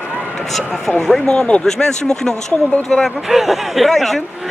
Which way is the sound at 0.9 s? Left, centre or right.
Centre.